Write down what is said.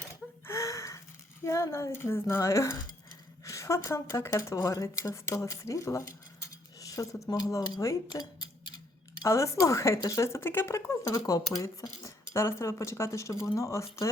Я навіть не знаю, що там таке твориться з того срібла, що тут могло вийти. Але слухайте, щось тут таке прикольне викопується. Зараз треба почекати, щоб воно остило.